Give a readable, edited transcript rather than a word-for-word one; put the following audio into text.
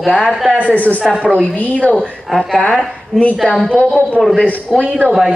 Fogatas, eso está prohibido acá, ni tampoco por descuido.